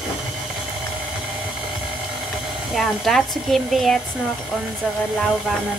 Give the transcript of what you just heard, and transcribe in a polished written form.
Ja, und dazu geben wir jetzt noch unsere lauwarme